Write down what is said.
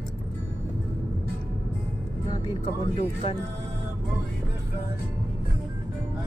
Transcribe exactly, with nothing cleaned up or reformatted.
Grabe yung kabundukan.